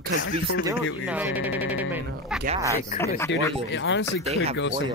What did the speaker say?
Because we still, you know, gas. Dude, it honestly could go somewhere.